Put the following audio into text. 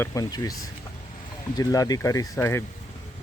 25 जिल्हाधिकारी साहेब.